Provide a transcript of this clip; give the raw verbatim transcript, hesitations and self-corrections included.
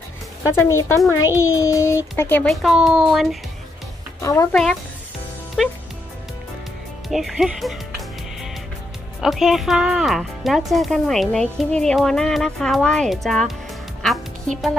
ก็จะมีต้นไม้อีก แต่เก็บไว้ก่อน เอาไว้แป๊บ โอเคค่ะ แล้วเจอกันใหม่ในคลิปวิดีโอหน้านะคะ ว่าจะ อัพคลิปอะไร